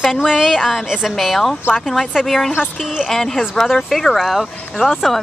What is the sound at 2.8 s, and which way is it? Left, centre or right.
Speech, centre.